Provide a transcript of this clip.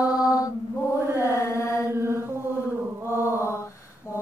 رب لنا الخلقا.